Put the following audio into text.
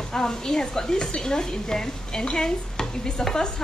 It has got this sweetness in them, and hence, if it's the first time.